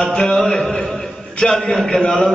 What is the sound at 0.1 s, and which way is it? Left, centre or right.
Music, centre.